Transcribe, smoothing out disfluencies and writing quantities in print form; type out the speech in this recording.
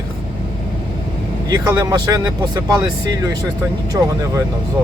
Їхали машини, посипали сіллю і щось то нічого не видно зовсім.